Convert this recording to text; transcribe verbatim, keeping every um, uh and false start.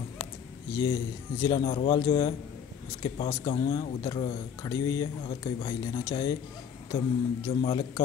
ये ज़िला नारोवाल जो है उसके पास गाँव है, उधर खड़ी हुई है। अगर कोई भाई लेना चाहे तो जो मालिक का।